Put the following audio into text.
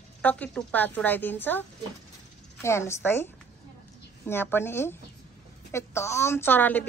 टक्की टुप्पा चुडाइदिन्छ। यहाँ हेर्नुहोस् त है, यहाँ पनि एकदम चराले।